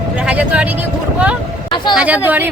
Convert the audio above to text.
হাজারদুয়ারি গিয়ে ঘুরবো। হাজারদুয়ারি।